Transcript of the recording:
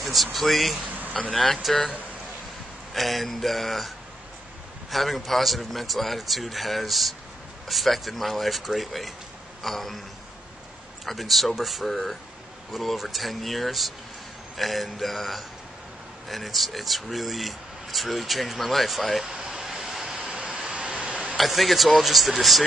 Suplee. I'm an actor, and having a positive mental attitude has affected my life greatly. I've been sober for a little over 10 years, and it's really changed my life. I think it's all just a decision.